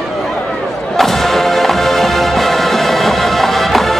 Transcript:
(no speech)